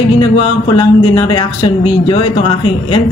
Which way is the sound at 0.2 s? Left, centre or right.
Centre.